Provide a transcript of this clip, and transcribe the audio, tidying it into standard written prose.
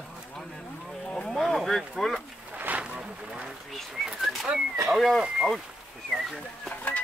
Okay, kola. Awi, awi, awi.